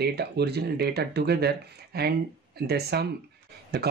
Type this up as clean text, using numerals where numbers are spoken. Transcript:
Original data together and the sum, the